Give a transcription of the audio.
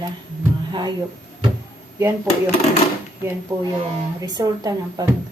Mga hayop. Yan po yung resulta ng pag